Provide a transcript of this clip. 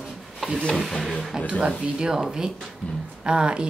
Video. I took a video of it. It